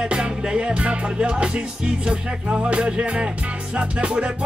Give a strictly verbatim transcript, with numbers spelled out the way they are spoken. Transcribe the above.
Tam, kde je na prdel a zjistí, co všechno ho dožene. Snad nebude.